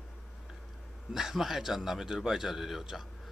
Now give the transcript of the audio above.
まやちゃん舐めてる場合ちゃうで、りょうちゃん。